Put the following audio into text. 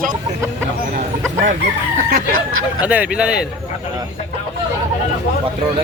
Ano, bilang. 4.